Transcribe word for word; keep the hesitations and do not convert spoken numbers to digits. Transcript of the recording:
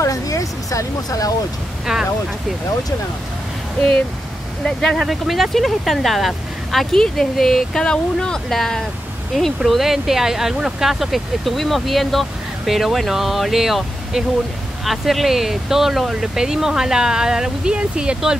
A las diez y salimos a las ocho. a las ocho, Ah, así es. A las ocho de la noche. Eh, la, las recomendaciones están dadas. Aquí desde cada uno la, es imprudente, hay algunos casos que estuvimos viendo, pero bueno, Leo, es un hacerle todo lo le pedimos a la, a la audiencia y a todo el